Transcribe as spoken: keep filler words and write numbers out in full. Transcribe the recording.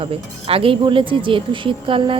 হবে। আগেই বলেছি, যেহেতু শীতকাল না।